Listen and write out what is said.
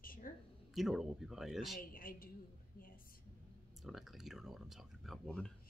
Sure. You know what a whoopie pie is. I do, yes. Don't act like you don't know what I'm talking about, woman.